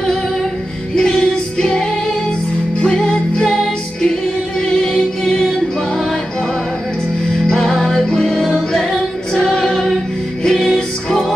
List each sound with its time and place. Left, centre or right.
0.0 s music: centre
7.4 s music: centre